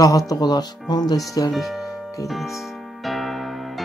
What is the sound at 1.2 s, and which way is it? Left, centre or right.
Speech, centre.